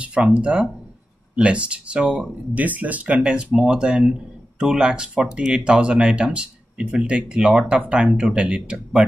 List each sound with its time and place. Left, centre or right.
0.0 s speech: centre